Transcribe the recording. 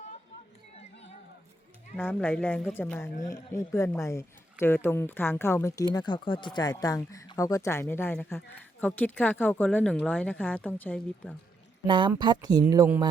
น้ำไหลแรงก็จะมาอย่างนี้ นี่เพื่อนใหม่ เจอตรงทางเข้าเมื่อกี้นะคะก็จะจ่ายตังค์เขาก็จ่ายไม่ได้นะคะ เขาคิดค่าเข้าคนละ100นะคะ ต้องใช้วิบเรา น้ำพัดหินลงมา